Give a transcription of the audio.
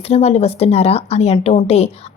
వాళ్ళు వస్తున్నారా అని అంటూ ఉంటే.